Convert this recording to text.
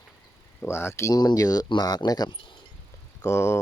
ว่ากิ่งมันเยอะมากนะครับ ก็